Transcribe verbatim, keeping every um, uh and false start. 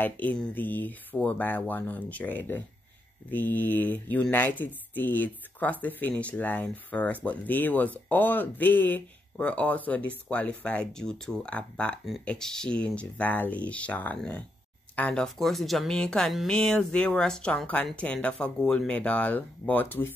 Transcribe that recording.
In the four by one hundred. The United States crossed the finish line first, but they was all they were also disqualified due to a baton exchange violation. And of course, the Jamaican males, they were a strong contender for gold medal, but we